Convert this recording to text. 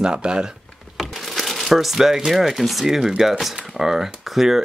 Not bad. First bag here, I can see we've got our clear